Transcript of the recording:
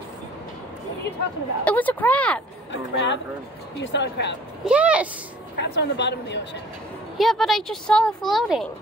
What are you talking about? It was a crab. A crab? You saw a crab? Yes. Crabs are on the bottom of the ocean. Yeah, but I just saw it floating.